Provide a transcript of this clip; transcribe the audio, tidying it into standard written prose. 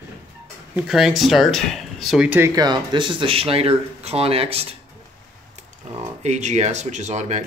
And crank start. So we take, this is the Schneider Conext AGS, which is automatic